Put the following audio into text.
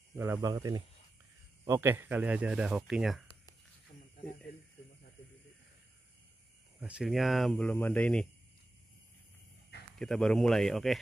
Gelap banget ini. Oke, kali aja ada hokinya. Hasilnya belum ada ini. Kita baru mulai, oke.